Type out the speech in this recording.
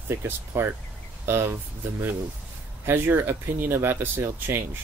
Thickest part of the move. Has your opinion about the sale changed?